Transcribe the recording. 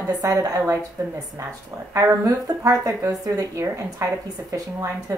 And decided I liked the mismatched look. I removed the part that goes through the ear and tied a piece of fishing line to